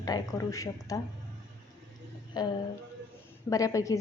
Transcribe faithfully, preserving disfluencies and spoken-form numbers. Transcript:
Try करू शकता. बऱ्यापैकी.